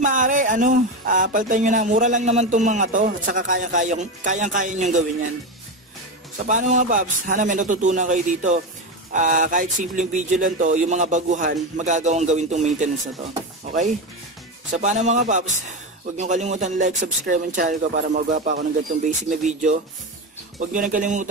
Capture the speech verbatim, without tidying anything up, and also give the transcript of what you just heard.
Maaari, ano, uh, palitan nyo na. Mura lang naman itong mga to. At saka kaya-kaya, kayang-kaya nyo gawin yan. So paano mga paps, sana may natutunan kayo dito. Uh, kahit simpleng video lang to, yung mga baguhan, magagawang gawin tong maintenance na to. Okay? So paano mga paps, huwag nyo kalimutan like, subscribe ang channel ko para magawa pa ako ng ganitong basic na video. Huwag nyo rin kalimutan.